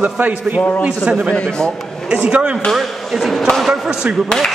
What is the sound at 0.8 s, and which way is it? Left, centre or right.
A man's voice, centre.